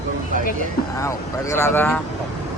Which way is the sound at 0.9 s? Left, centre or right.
Centre.